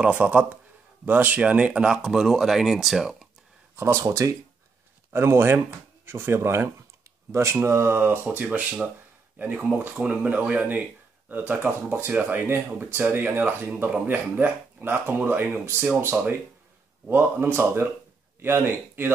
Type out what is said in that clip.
فقط باش يعني نعقموا له العينين تاعو. خلاص خوتي، المهم شوف يا إبراهيم باش خوتي باش يعني كما قلت لكم نمنعوا يعني تكاثر البكتيريا في عينيه، وبالتالي يعني راح ينضر مليح مليح. نعقموا له عينيه بال sérum salé وننتظر يعني إلى.